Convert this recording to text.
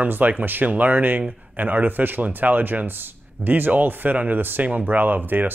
Terms like machine learning and artificial intelligence, these all fit under the same umbrella of data